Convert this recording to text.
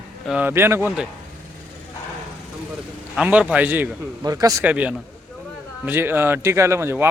बियाणं कोणतं आहे? अंबर पाहिजे का? बरं, कसं काय बियाणं म्हणजे टिकायला म्हणजे?